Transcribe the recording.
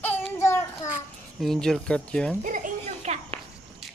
Angel cat. Angel cat yan? Pero angel cat.